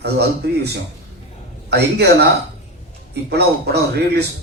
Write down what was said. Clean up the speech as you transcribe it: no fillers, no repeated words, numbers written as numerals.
அது பெரிய விஷயம். அது எங்கன்னா இப்போல்லாம் ஒரு படம் ரீலீஸ்.